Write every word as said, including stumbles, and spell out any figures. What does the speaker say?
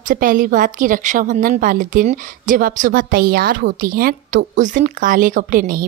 सबसे पहली बात कि रक्षाबंधन वाले दिन जब आप सुबह तैयार होती हैं तो उस दिन काले कपड़े नहीं।